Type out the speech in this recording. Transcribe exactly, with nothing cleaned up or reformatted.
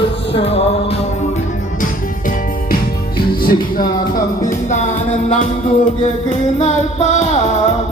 십사선 빛나는 남극의 그날 밤.